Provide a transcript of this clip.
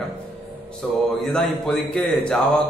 So இதுதான் இப்போதைக்கு Java.